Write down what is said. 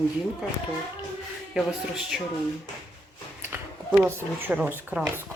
Блондинка, то я вас розчарую. Купила собі вчора ось краску.